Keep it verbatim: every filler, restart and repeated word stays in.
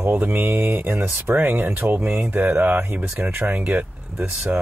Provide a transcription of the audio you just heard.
Hold of me in the spring and told me that uh, he was gonna try and get this uh,